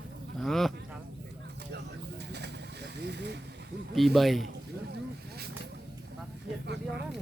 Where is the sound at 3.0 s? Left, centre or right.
Right.